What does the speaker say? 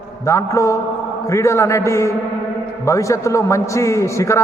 దాంట్లో క్రీడలు అనేటివి భవిష్యత్తులో మంచి శిఖరాలు.